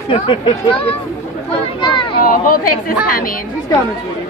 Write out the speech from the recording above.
Oh, Vulpix is coming. He's coming, sweetie.